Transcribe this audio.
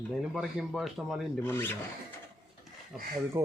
എന്തെങ്കിലും പറിക്കുമ്പോൾ ഇഷ്ടംപോലെ ഉണ്ട് മണ്ണിര. അപ്പോൾ അത്.